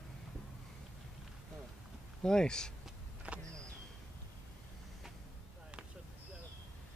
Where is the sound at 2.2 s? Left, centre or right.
Centre.